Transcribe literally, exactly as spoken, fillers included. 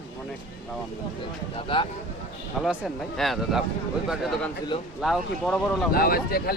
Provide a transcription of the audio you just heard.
অনেক লাউ আমদানি। দাদা ভালো আছেন ভাই? হ্যাঁ দাদা, ওই পাশে দোকান ছিল। লাউ কি বড় বড় লাউ? লাউ আজকে খালি।